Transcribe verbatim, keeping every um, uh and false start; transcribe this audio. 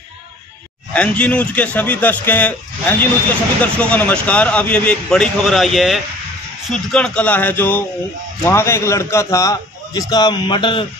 NG news के सभी दर्शक एनजी न्यूज के सभी दर्शकों को नमस्कार। अभी अभी एक बड़ी खबर आई है, सुदकन कला है जो वहाँ का एक लड़का था जिसका मर्डर।